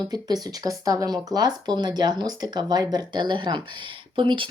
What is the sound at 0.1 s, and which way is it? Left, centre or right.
Speech, centre.